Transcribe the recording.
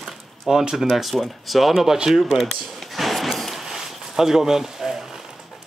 On to the next one. So I don't know about you, but how's it going, man? Hey.